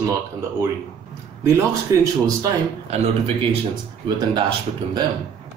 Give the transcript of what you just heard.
Not in the Oree. The lock screen shows time and notifications with a dash between them.